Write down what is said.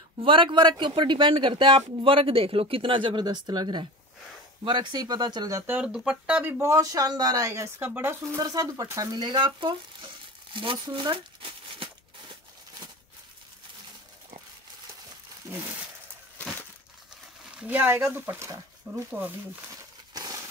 Work के ऊपर depend करता है, आप वर्क देख लो कितना जबरदस्त लग रहा है, वर्क से ही पता चल जाता है। और दुपट्टा भी बहुत शानदार आएगा इसका, बड़ा सुंदर सा दुपट्टा मिलेगा आपको, बहुत सुंदर। ये आएगा दुपट्टा, रुको अभी।